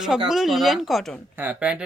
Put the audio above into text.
সবগুলো linen cotton. হ্যাঁ, প্যান্টের।